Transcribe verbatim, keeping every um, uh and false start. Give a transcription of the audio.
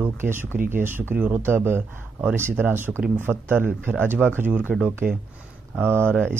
डोके सुकरी के, सुकरी रुतब और इसी तरह सुकरी मुफ़त्तल, फिर अजवा खजूर के डोके और।